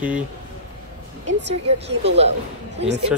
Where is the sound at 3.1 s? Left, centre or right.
Centre.